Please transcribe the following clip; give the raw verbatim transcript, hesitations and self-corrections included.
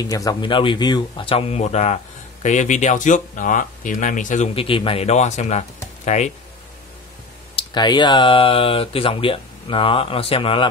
Kẹp dọc mình đã review ở trong một uh, cái video trước đó. Thì hôm nay mình sẽ dùng cái kìm này để đo xem là cái cái uh, cái dòng điện nó nó xem nó là.